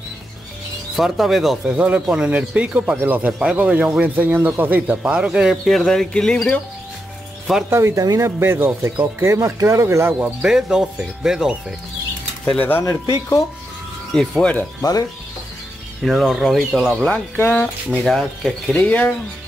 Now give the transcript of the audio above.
Falta B12, eso le ponen el pico para que lo sepáis, porque yo os voy enseñando cositas. Pájaro que pierde el equilibrio, falta vitamina B12, que os quede más claro que el agua. B12, B12. Se le da en el pico y fuera, ¿vale? Mira los rojitos, la blanca, mirad que cría.